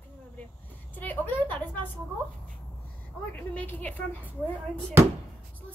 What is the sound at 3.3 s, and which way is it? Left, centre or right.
Speech, left.